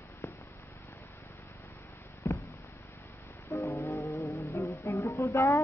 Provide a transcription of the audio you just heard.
Oh, you beautiful.